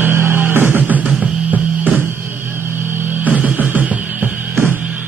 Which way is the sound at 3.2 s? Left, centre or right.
Right.